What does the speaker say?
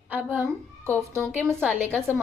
अब हम कोफ्तों के मसाले का सामान।